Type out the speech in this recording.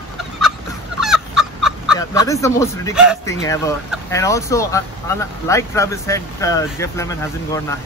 Yeah, that is the most ridiculous thing ever. And also, like Travis Head, Jeff Lemon hasn't gotten a